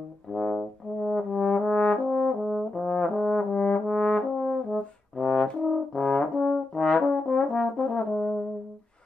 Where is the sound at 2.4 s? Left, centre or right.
Centre.